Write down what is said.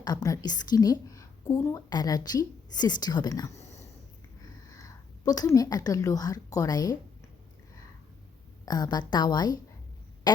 আপনার স্কিনে কোনো অ্যালার্জি সৃষ্টি হবে না। প্রথমে একটা লোহার কড়াইয়ে বা তাওয়ায়।